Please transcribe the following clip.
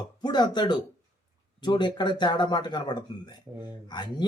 అప్పుడు అతడు చూడు ఎక్కడ తేడా మాట కనబడుతుంది. అన్య.